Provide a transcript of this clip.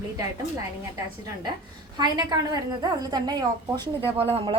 Complete ആയിട്ടും lining attached ഉണ്ട്. ഹൈനെക്കാണ് വരുന്നത്. അതിൽ തന്നെ യോക്ക് പോർഷൻ ഇതേപോലെ നമ്മൾ